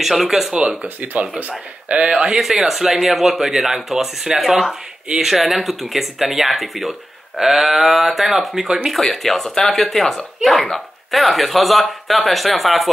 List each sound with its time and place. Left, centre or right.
0.0 s speech: centre
0.8 s speech: right
1.9 s a man's voice: right
2.3 s speech: centre